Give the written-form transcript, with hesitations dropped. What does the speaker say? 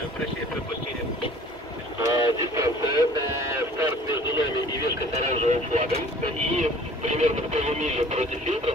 Прости, пропустили. Дистанция, старт между нами и вешка с оранжевым флагом. И примерно в полумиле против ветра.